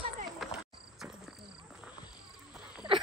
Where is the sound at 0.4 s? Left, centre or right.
Centre.